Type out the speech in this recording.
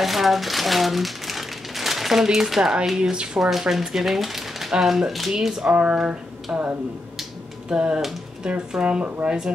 I have some of these that I used for Friendsgiving. These are they're from Rizen.